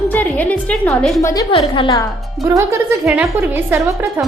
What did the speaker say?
तुमच्या real estate नॉलेजमध्ये भर घाला. गृहकर्ज घेण्यापूर्वी सर्वप्रथम.